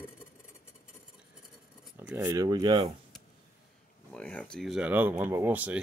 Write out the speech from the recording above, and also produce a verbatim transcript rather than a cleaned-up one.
Okay, there we go. Might have to use that other one, but we'll see.